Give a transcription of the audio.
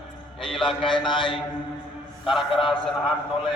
এই এলাকায় নাই? কারা কারা আছেন হাত তোলে।